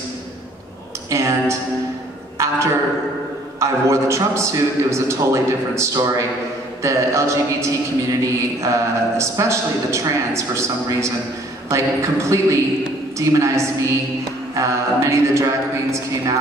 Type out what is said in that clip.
And after I wore the Trump suit, it was a totally different story. The LGBT community, especially the trans for some reason, like completely demonized me. Many of the drag queens came out.